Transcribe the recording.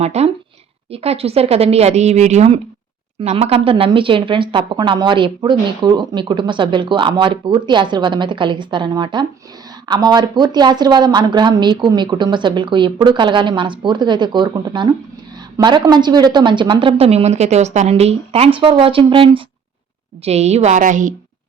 ఇక చూశారు కదండి అది ఈ వీడియో. నమ్మకంతో నమ్మి చేయండి ఫ్రెండ్స్. తప్పకుండా అమ్మవారు ఎప్పుడు మీకు మీ కుటుంబ సభ్యులకు అమ్మవారి పూర్తి ఆశీర్వాదం అయితే కలిగిస్తారనమాట. అమ్మవారి పూర్తి ఆశీర్వాదం అనుగ్రహం మీకు మీ కుటుంబ సభ్యులకు ఎప్పుడూ కలగాలని మనస్ఫూర్తిగా అయితే కోరుకుంటున్నాను. మరొక మంచి వీడియోతో మంచి మంత్రంతో మీ ముందుకైతే వస్తానండి. Thanks for watching friends. జై వారాహి.